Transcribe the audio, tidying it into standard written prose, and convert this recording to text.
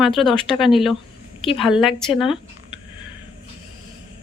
মাত্র 10 টাকা নিল। কি ভাল লাগছে না?